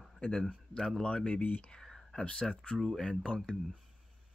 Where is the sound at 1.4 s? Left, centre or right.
Left.